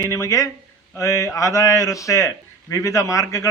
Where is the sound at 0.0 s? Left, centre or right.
Left.